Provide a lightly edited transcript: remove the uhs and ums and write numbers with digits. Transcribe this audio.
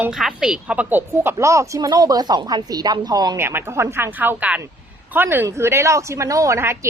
คลาสสิกพอประกบคู่กับรอกชิมาโน่เบอร์ 2000 สีดำทองเนี่ยมันก็ค่อนข้างเข้ากัน ข้อ 1 คือได้รอกชิมาโน่นะคะ